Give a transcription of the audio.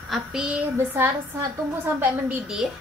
Api besar, tunggu sampai mendidih.